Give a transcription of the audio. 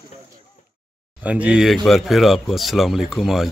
हाँ जी, एक बार फिर आपको अस्सलाम वालेकुम। आज।